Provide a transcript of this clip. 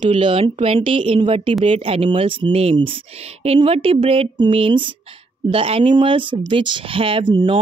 To learn 20 invertebrate animals names. Invertebrate means the animals which have